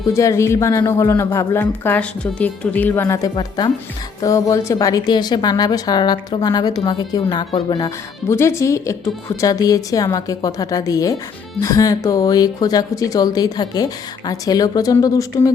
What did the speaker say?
পূজার রিল বানানো হলো না, ভাবলাম কাশ যদি একটু রিল বানাতে পারতাম। তো বলছে বাড়িতে এসে বানাবে, সারা রাত্র বানাবে, তোমাকে কেউ না করবে না। বুঝেছি একটু খোঁচা দিয়েছে আমাকে কথাটা দিয়ে। তো এই খোঁজাখুঁচি চলতেই থাকে। আর ছেলেও প্রচণ্ড দুষ্টুমি।